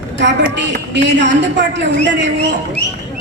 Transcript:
కాబట్టి నేను అందుబాటులో ఉండనేమో.